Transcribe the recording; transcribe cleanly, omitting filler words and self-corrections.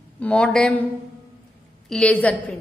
Modem, laser printer.